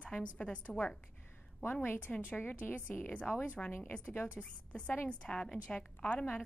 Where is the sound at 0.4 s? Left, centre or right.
Left.